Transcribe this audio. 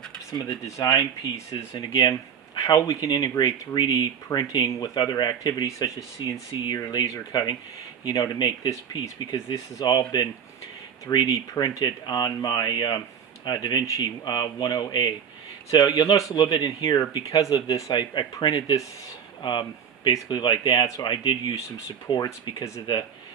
Some of the design pieces, and again, how we can integrate 3D printing with other activities such as CNC or laser cutting, you know, to make this piece, because this has all been 3D printed on my DaVinci 10A. So you'll notice a little bit in here, because of this, I printed this basically like that. So I did use some supports because of the